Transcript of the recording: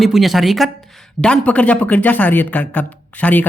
Punya syarikat dan pekerja-pekerja syarikat.